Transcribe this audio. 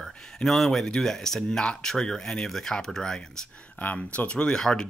And the only way to do that is to not trigger any of the Copper Dragons. So it's really hard to